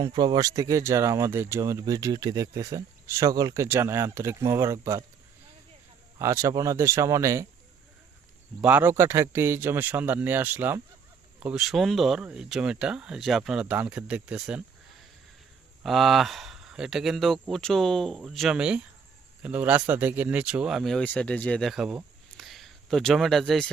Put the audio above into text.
প্রবাস থেকে যারা আমাদের জমির ভিডিওটি দেখতেছেন সকলকে জানাই আন্তরিক মোবারকবাদ। আজ আপনাদের সামনে 12 কাঠা একটি জমির সন্ধান নিয়ে আসলাম। খুবই সুন্দর এই জমিটা, যে আপনারা ধান ক্ষেত দেখতেছেন। এটা কিন্তু উঁচু জমি, কিন্তু রাস্তা থেকে নিচু। আমি ওই সাইডে যেয়ে দেখাবো। তো জমিটা যেই